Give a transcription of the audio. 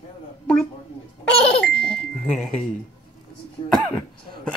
Bloop. Hey.